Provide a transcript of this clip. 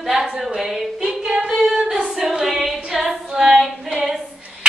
That away, peekaboo this away, just like this.